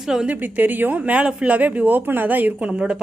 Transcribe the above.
வந்து இப்படி தெரியும், மேலே ஃபுல்லாகவே இப்படி ஓப்பனாக தான் இருக்கும் நம்மளோட.